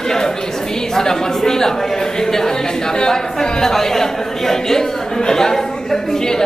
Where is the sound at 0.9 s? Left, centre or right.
Centre.